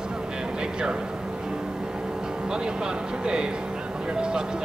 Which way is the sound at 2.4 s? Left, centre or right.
Centre.